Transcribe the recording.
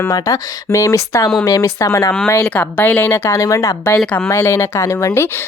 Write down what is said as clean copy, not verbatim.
మేమిస్తాము మేమిస్తామని అమ్మాయిలకి అబ్బాయిలైనా కానివ్వండి, అబ్బాయిలకి అమ్మాయిలైనా కానివ్వండి.